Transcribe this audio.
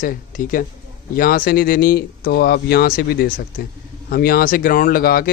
ठीक है, यहाँ से नहीं देनी तो आप यहाँ से भी दे सकते हैं। हम यहाँ से ग्राउंड लगा के।